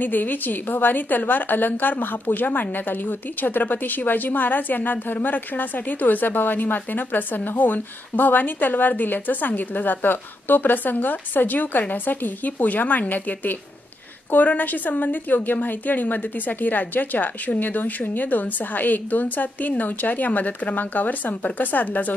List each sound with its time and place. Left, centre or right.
0.0 s a woman's voice: left